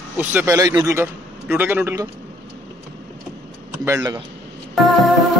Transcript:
उससे पहले न्यूट्रल कर, न्यूट्रल कर, न्यूट्रल कर, बेल्ट लगा।